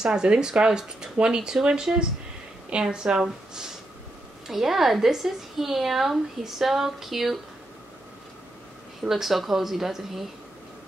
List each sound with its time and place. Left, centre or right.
0.0 s speech: centre
9.1 s speech: centre